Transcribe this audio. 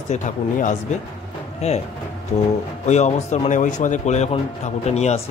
ঠাকুর নিয়ে আসবে। হ্যাঁ, তো ওই অবস্থার মানে ওই সময় কোলে যখন ঠাকুরটা নিয়ে আসে।